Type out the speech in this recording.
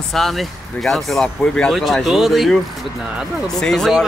Né? Obrigado pelo apoio, obrigado pela ajuda, toda, hein? Viu? Nada, 6 horas.